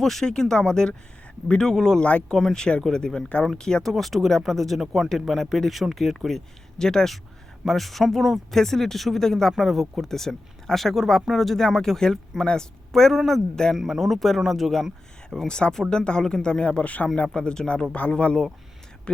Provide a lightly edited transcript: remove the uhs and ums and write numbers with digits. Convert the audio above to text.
অবশ্যই কিন্তু আমাদের ভিডিওগুলো like, comment, share করে দিবেন। কারণ কি এত কষ্ট করে আপনাদের জন্য কন্টেন্ট বানাই, প্রেডিকশন ক্রিয়েট করি, যেটা মানে সম্পূর্ণ ফেসিলিটি সুবিধা কিন্তু আপনারা ভোগ করতেছেন। আশা করবো আপনারা যদি আমাকে হেল্প মানে প্রেরণা দেন, মানে অনুপ্রেরণা যোগান এবং সাপোর্ট দেন, তাহলে কিন্তু আমি আবার সামনে আপনাদের জন্য আরও ভালো ভালো।